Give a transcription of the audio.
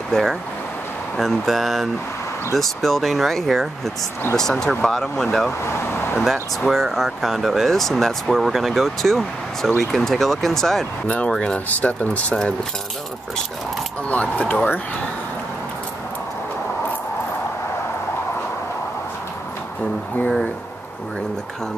There. And then this building right here, it's the center bottom window, and that's where our condo is, and that's where we're going to go to so we can take a look inside. Now we're going to step inside the condo and first going to unlock the door. And here we're in the condo.